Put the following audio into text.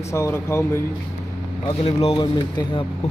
ऐसा हो रखा हूँ मैं भी। अगले ब्लॉग में मिलते हैं आपको।